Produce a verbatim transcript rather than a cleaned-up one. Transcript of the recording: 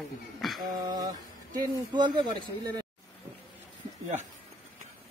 Ten टुवेल्भै गरेको छु, eleven. या।